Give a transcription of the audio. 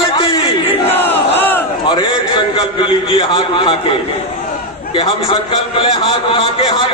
Party. और एक संकल्प लीजिए हाथ उठा के कि हम संकल्प ले, हाथ उठा के, हाथ।